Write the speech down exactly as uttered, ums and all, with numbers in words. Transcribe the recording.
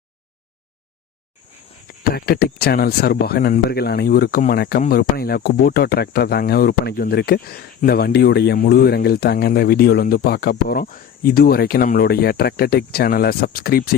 Tractor Tech channel சார்பாக நண்பர்கள் அனைவருக்கும் வணக்கம். விற்பனையில் குபோட்டா டிராக்டர் தாங்க விற்பனைக்கு வந்திருக்கு. இந்த வண்டியுடைய முழு விவரங்கள் தாங்க இந்த வீடியோவில் வந்து பார்க்க போகிறோம். இது வரைக்கும் நம்மளுடைய டிராக்டர்டெக் சேனலை சப்ஸ்கிரைப்.